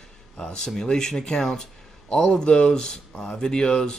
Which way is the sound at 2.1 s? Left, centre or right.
Left.